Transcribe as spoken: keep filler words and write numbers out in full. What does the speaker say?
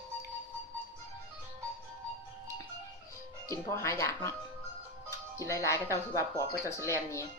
กินพอหาอยากเนาะ กินหลายๆก็เจ้าสิว่าปอบก็เจ้าสิแลนหนี้